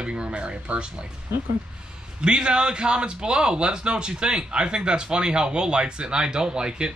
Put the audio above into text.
Living room area, personally. Okay. Leave down in the comments below. Let us know what you think. I think that's funny how Will likes it and I don't like it.